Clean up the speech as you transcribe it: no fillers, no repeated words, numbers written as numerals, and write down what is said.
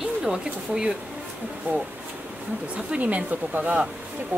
インドは結構こういうなんかこうなんていうサプリメントとかが結構。